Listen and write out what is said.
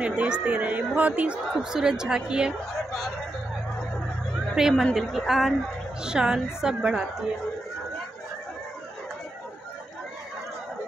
निर्देश दे रहे हैं। बहुत ही खूबसूरत झांकी है। प्रेम मंदिर की आन शान सब बढ़ाती है।